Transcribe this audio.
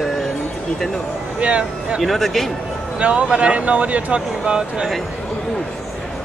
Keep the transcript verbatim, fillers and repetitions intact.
Uh, Nintendo. Yeah, yeah. You know that game? No? No, but I know what you're talking about. Yeah. Okay. Ooh, ooh.